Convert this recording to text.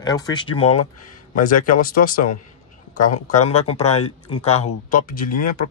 É o feixe de mola, mas é aquela situação. O cara não vai comprar um carro top de linha para